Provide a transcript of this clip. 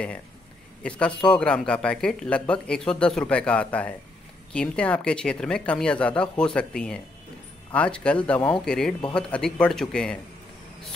हैं। इसका 100 ग्राम का पैकेट लगभग 110 रुपये का आता है। कीमतें आपके क्षेत्र में कम या ज़्यादा हो सकती हैं। आजकल दवाओं के रेट बहुत अधिक बढ़ चुके हैं।